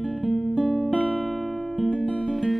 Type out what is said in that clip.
(no speech)